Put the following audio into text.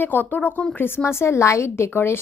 কত রকম ক্রিসমাসের লাইট ডেকোরেশন।